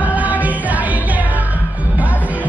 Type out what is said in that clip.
Lagi lainnya.